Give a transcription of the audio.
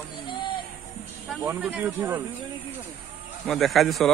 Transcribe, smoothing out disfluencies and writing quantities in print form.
বনগুটি উঠি গ'ল। মই দেখাই দিছো অলপ।